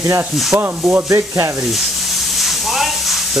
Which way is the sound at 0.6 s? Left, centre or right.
Right.